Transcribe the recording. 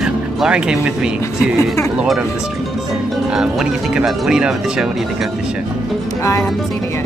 Lauren came with me to Lord of the Strings. What do you think about? What do you know about the show? What do you think about the show? I haven't seen it yet.